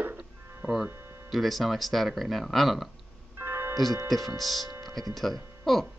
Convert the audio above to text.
Or do they sound like static right now? I don't know. There's a difference, I can tell you. Oh,